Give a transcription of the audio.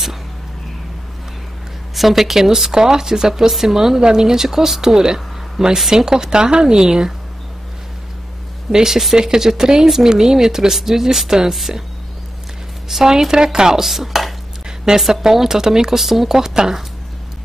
São pequenos cortes aproximando da linha de costura, mas sem cortar a linha. Deixe cerca de 3 milímetros de distância, só entre a calça. Nessa ponta eu também costumo cortar.